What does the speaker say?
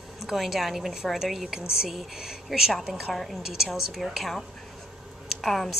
Going down even further, you can see your shopping cart and details of your account.